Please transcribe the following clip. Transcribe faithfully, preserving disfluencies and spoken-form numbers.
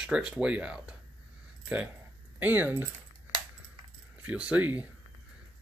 Stretched way out. Okay, and if you'll see,